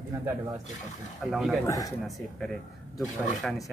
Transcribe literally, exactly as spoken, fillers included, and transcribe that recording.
تہاڈے واسطے۔ अल्लाह उन्होंने खुशी नसीब करे, दुख परेशानी से।